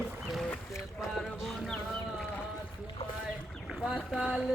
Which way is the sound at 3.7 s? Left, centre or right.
Centre.